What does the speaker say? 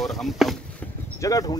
और हम अब जगह ढूंढ।